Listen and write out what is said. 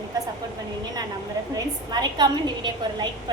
கண்டிப்பாக சப்போர்ட் பண்ணுவீங்க நான் நம்புகிறேன் ஃப்ரெண்ட்ஸ். மறக்காமல் இந்த வீடியோக்கு ஒரு லைக்.